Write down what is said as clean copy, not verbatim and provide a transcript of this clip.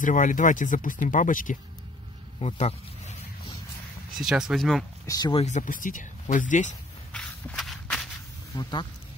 Взрывали. Давайте запустим бабочки. Вот так. Сейчас возьмем, с чего их запустить. Вот здесь. Вот так.